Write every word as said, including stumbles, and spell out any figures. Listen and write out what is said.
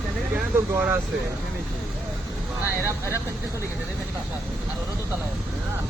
এখানে তো ঘর আছে, এখানে কি? না, এরা এরা ফেনীতে চলে গেছে, এদের ফেনী বাসা, আর ওরা দোতলায় আছে।